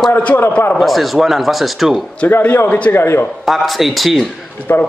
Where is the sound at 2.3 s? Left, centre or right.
Left.